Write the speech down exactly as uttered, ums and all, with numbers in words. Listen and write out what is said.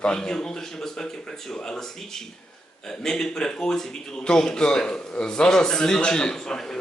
Відділ внутрішньої безпеки працює, але слідчий е, не підпорядковується відділу внутрішньої безпеки. Тобто е, зараз Це незалежна слідчий процесуальна.